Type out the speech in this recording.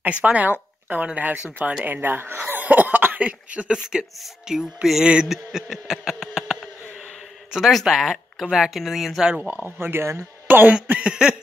I spun out. I wanted to have some fun and I just get stupid. So there's that. Go back into the inside wall again. Boom!